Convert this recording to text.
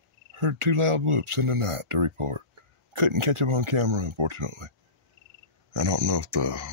Heard two loud whoops in the night to report. Couldn't catch them on camera, unfortunately. I don't know if the